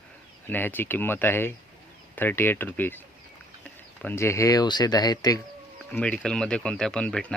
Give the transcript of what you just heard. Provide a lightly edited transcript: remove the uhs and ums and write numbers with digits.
आणि ह्याची किंमत आहे 38 रुपीज. पण जे हे औषध आहे ते मेडिकलमध्ये कोणत्या पण भेटणार.